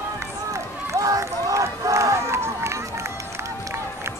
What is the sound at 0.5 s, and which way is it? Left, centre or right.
Run, right.